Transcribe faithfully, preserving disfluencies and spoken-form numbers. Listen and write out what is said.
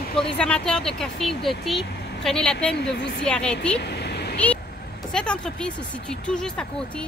Pour les amateurs de café ou de thé, prenez la peine de vous y arrêter. Et cette entreprise se situe tout juste à côté.